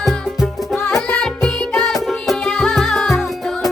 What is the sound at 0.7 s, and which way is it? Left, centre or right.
Music, left.